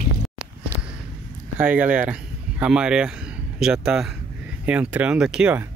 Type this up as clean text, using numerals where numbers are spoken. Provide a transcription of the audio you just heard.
Aí, galera, a maré já tá entrando aqui, ó.